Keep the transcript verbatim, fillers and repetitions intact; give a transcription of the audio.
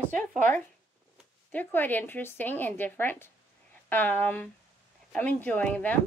So far, they're quite interesting and different. Um, I'm enjoying them.